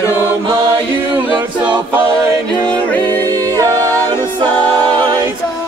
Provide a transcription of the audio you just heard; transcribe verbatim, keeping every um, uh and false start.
Oh my, you look so fine, you're really out of sight.